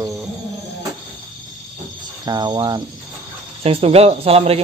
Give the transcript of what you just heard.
Sekawan. Sing setunggal salam mriki.